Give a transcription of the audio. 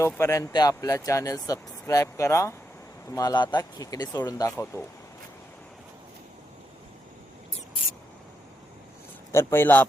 तोपर्यंत आपला channel subscribe करा. तुम्हाला आता खेकडे सोडून दाखवतो. तर पहिला.